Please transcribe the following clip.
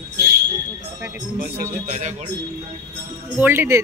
कौन सा दूध? ताजा गोल्ड? गोल्ड ही दे।